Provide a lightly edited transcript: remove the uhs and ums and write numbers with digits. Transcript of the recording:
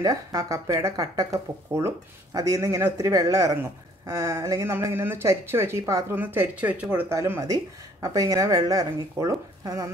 ആ കപ്പയുടെ കട്ടൊക്കെ പൊക്കോളും. അതിൽ നിന്ന് ഇങ്ങനെ ഒത്തിരി വെള്ളം ഇറങ്ങും. അല്ലെങ്കിൽ നമ്മളിങ്ങനെ ഒന്ന് ചരിച്ച് വെച്ച് ഈ പാത്രം ഒന്ന് ചരിച്ച് വെച്ച് കൊടുത്താലും മതി. അപ്പോൾ ഇങ്ങനെ വെള്ളം ഇറങ്ങിക്കോളും. അത്.